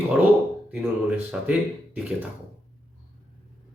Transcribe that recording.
করো, তৃণমূলের সাথে টিকে থাকো।